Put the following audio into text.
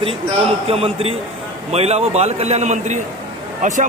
उपमुख्यमंत्री, महिला व बालकल्याण मंत्री अशा.